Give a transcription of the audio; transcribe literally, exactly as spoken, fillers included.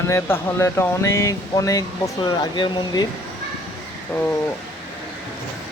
মানে তাহলে এটা অনেক অনেক বছরের আগের মন্দির। তো।